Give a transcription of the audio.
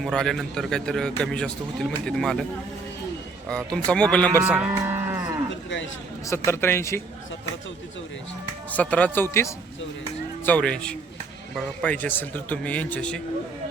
समोर आल्यानंतर काहीतरी कमी जास्त होतील म्हणते ते मालक. तुमचा मोबाईल नंबर सांगा. 7083. 7083. 173484. 1734 84. 84. बघा, पाहिजे असेल तर तुम्ही यांच्याशी.